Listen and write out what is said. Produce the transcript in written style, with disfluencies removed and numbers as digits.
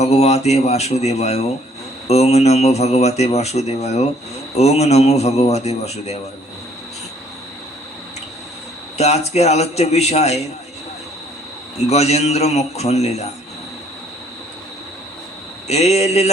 ভগবতে বাসুদেবায়, ওং নমো ভগবতে বাসুদেবায়, ওং নমো ভগবতে বাসুদেবায়। তো আজকের আলোচ্য বিষয় গজেন্দ্র মোক্ষণ লীলা। এই লীলা।